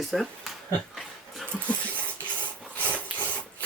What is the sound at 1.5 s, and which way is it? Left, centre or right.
Speech, left.